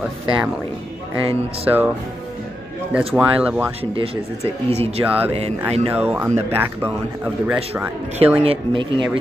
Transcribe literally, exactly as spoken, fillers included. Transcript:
A family. And so that's why I love washing dishes. It's an easy job, and I know I'm the backbone of the restaurant. Killing it, making everything.